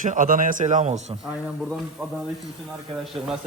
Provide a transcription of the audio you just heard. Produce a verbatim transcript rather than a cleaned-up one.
Adana'ya selam olsun. Aynen, buradan Adana'daki bütün arkadaşlarıma.